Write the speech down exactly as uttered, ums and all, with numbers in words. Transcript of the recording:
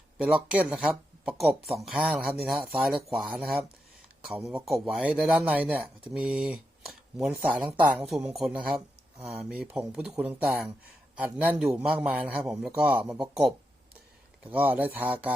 เป็นล็อกเก็ตนะครับ ประกบสองข้างนะครับนี่นะฮะซ้ายและขวานะครับ เขามาประกบไว้และด้านในเนี่ยจะมี มวลสารต่างๆวัตถุมงคลนะครับอ่ามีผงพุทธคุณต่างๆ อัดแน่นอยู่มากมายนะครับ ผมแล้วก็มาประกบ แล้วก็ได้ทากา